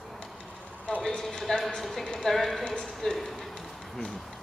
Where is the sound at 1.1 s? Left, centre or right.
Centre.